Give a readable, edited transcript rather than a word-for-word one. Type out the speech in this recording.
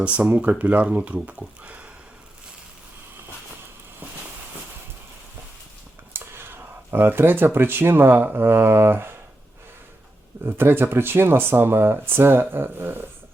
Саму капілярну трубку. Третя причина саме це.